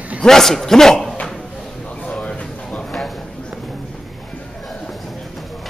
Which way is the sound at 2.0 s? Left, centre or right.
Left.